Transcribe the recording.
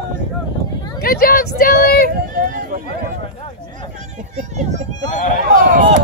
Good job, Stellar!